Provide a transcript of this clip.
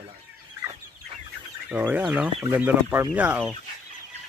So, yan, oh. Ang ganda ng farm niya, oh.